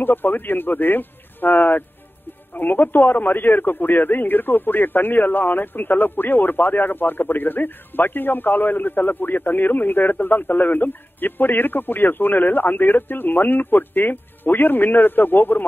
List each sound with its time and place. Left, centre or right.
0.0 s speech: left